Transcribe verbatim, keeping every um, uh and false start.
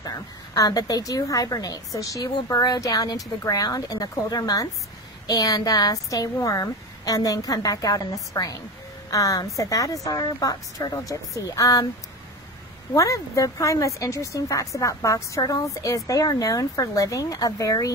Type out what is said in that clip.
Um, but they do hibernate, so she will burrow down into the ground in the colder months and uh, stay warm and then come back out in the spring. Um, so that is our box turtle Gypsy. Um, one of the probably most interesting facts about box turtles is they are known for living a very